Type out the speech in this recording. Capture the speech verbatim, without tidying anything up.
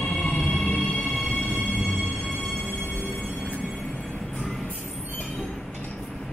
(no speech)